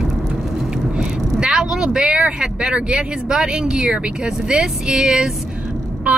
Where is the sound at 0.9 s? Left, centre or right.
Centre.